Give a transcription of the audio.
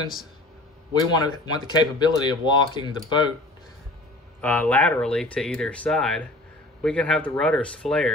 Since we want the capability of walking the boat laterally to either side, we can have the rudders flare.